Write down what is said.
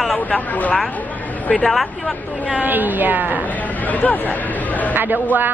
Kalau udah pulang, beda lagi waktunya. Iya. Itu aja. Ada uang.